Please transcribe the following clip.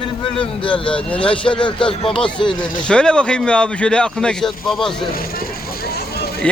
Bülbülüm derler. Neşet Ertaş baba söylüyor. Söyle bakayım ya abi şöyle aklına. Neşet baba söylüyor.